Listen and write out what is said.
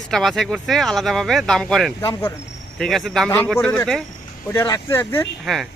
বাছাই করছে, আলাদাভাবে দাম করেন। দাম করেন। ঠিক আছে, দাম দর করতে করতে ওইটা রাখছে একদিন। হ্যাঁ।